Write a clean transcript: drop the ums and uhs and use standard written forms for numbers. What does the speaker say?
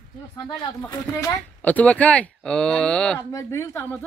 Yok, sandalye aldım bak oturayım ben. Otur bakay. Oo. Böyle büyük damadı.